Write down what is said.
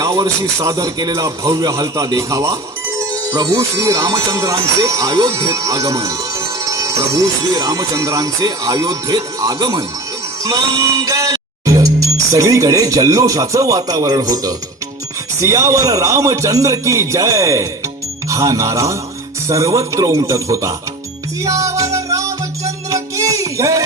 यावर्षी सादर केलेला भव्य हलता देखावा, प्रभू श्री रामचंद्रांचे अयोध्येत आगमन, प्रभू श्री रामचंद्रांचे अयोध्येत आगमन. सगळीकडे जल्लोषाचं वातावरण होतं. सियावर रामचंद्र की जय हा नारा सर्वत्र उमटत होता. सियावर रामचंद्र की.